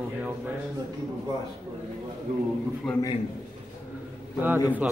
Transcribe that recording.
Real Betis. Aqui do Vasco, do Flamengo. Ah, do Flamengo.